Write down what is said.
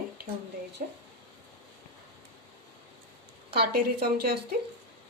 ठेवून द्यायचे. काटेरी चमचे असतील.